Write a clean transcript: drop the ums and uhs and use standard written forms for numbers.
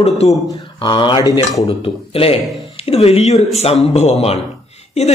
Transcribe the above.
കൊടുത്തു? ആടിനെ കൊടുത്തു, അല്ലേ? ഇത് വലിയൊരു സംഭവമാണ്. ഇത്.